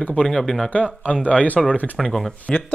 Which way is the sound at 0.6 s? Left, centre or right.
Left.